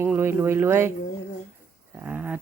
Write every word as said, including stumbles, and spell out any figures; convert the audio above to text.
รวยรวยรวย รวยรวย สา